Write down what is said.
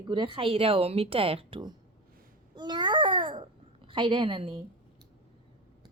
ঘুরে খাইরাও মিঠা একটু। No. খাইরা নানি।